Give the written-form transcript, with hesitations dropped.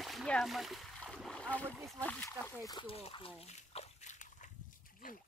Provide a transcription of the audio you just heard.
Яма. А вот здесь водичка какая теплая. Дим.